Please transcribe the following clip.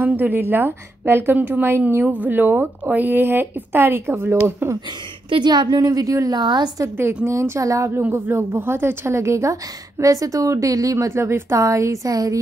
अल्हम्दुलिल्लाह, welcome to my new vlog और ये है इफ्तारी का व्लॉग। तो जी आप लोगों ने वीडियो लास्ट तक देखने हैं, इंशाल्लाह आप लोगों को व्लॉग बहुत अच्छा लगेगा। वैसे तो डेली मतलब इफ्तारी सहरी।